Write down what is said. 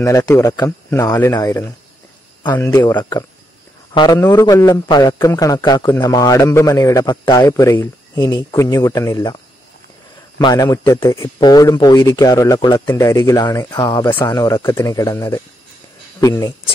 ഇന്നലത്തെ ഉറക്കം 4-നായിരുന്നു. അന്ത്യ ഉറക്കം. 600 കൊല്ലം പഴക്കം കണക്കാക്കുന്ന മാടമ്പ് മനയുടെ പത്തായപ്പുരയിൽ ഇനി കുഞ്ഞുകുട്ടനില്ല. മനമുറ്റത്ത് എപ്പോഴും പോയിരിക്കാറുള്ള കുളത്തിന്റെ അരികിലാണ് ആ അവസാന ഉറക്കത്തിന് കിടന്നത്. പിന്നെ.